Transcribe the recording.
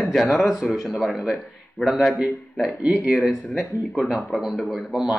General solution എന്ന് പറയുന്നത്. ഇവിടെ എന്താക്കി അല്ലെ, ഈ ഇ റേസിനെ ഈക്വൽ ടു അപ്പുറം കൊണ്ടുപോയി. അപ്പം.